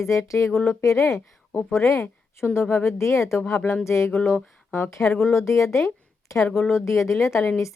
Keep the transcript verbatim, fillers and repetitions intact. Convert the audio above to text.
যে ট্রেগুলো পেরে উপরে সুন্দরভাবে দিয়ে তো ভাবলাম যে এগুলো খ্যারগুলো দিয়ে দেই, খ্যারগুলো দিয়ে দিলে তাহলে নিচ।